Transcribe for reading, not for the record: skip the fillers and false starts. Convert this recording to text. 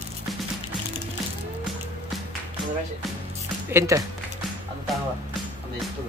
Enter. Аны тағы бар. Андай түгел.